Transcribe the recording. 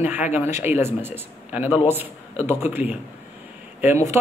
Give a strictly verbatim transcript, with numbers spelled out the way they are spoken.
حاجة ملهاش اي لازمه أساسا، يعني ده الوصف الدقيق ليها. مفترض.